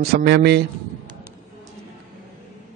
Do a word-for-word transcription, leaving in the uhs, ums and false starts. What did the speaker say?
संयमी।